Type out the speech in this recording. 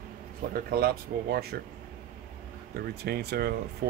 It's like a collapsible washer that retains 4